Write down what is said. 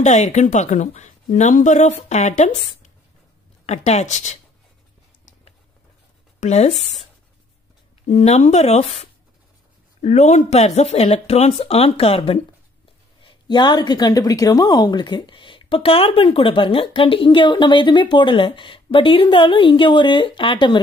ஆயிருக்குன்னு பார்க்கணும். Number of atoms attached plus number of lone pairs of electrons on carbon. யாருக்கு கண்டுபிடிக்கிறோமோ அவங்களுக்கு. இப்போ கார்பன் கூட பாருங்க, இங்கே நம்ம எதுவுமே போடலை, பட் இருந்தாலும் இங்கே ஒரு ஆட்டம்.